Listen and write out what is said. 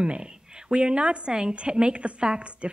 Me. We are not saying make the facts different.